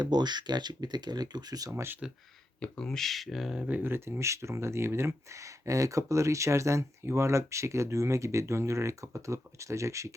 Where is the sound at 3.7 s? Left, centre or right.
Right.